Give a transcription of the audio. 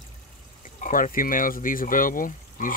Quite a few males of these available. These